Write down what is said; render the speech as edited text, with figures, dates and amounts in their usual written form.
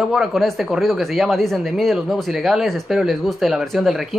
Ahora con este corrido que se llama Dicen de mí, de los Nuevos Ilegales. Espero les guste la versión del Requinto.